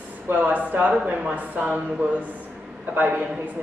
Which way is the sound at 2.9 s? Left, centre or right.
Right.